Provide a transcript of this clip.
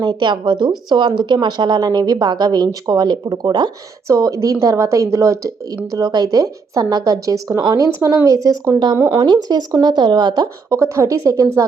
అయితే అవ్వదు. సో అందుకే మసాలాలు అనేవి బాగా వేయించుకోవాలి ఎప్పుడు కూడా. సో దీని తర్వాత ఇందులోకి అయితే సన్నగా కట్ చేసుకున్న ఆనియన్స్ మనం వేసేసుకుంటాము. ఆనియన్స్ వేసుకున్న తర్వాత ఒక 30 సెకండ్స్ దాకా.